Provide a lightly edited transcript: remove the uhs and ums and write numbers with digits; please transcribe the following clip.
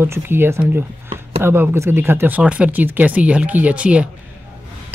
हो चुकी है समझो। अब आपको इसको दिखाते हैं सॉफ्टवेयर चीज़ कैसी है, हल्की है, अच्छी है।